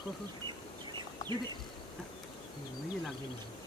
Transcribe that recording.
दे दे। लाग्दैन।